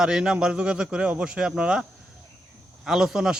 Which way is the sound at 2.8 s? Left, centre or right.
Centre.